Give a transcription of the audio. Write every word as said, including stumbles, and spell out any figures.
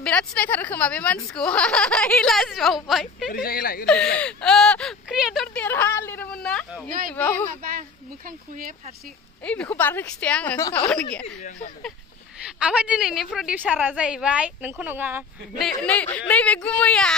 बिराद सिनायथारो खोमा बे मानसिखौहाय, लाजिबावबाय। क्रियेटर देरहा लिरोमोन ना इउटुबाव। माबा मोखां खुहे फारसे। ओइ बेखौ बारहो खिथाया आङो, खामानि गैया। ओमफ्राय दिनैनि प्रडिउसारा जाहैबाय नोंखौ नङा, नै नै नैबे गुमैया।